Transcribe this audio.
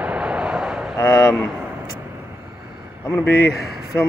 I'm going to be filming.